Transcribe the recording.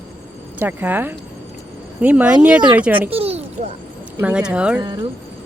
ചക്ക നീ മാന്യമായിട്ട് കഴിച്ചു കാണി. മാങ്ങാച്ചാർ.